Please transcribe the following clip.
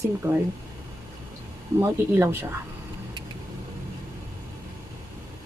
SIM card, mag-iilaw siya.